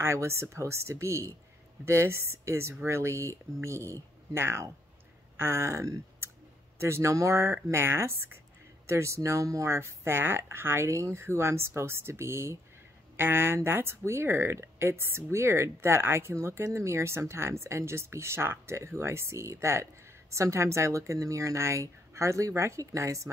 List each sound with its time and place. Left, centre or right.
0.0 s speech: right